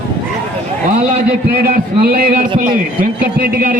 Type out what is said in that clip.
Balaji traders Nallayya Garipalli Venkatareddy గారి.